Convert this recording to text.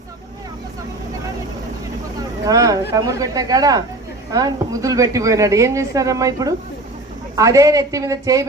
సమురు పెట్టిన కాడ ముద్దులు పెట్టిపోయినాడు. ఏం చేస్తారమ్మా ఇప్పుడు? అదే నెత్తి మీద చేయి.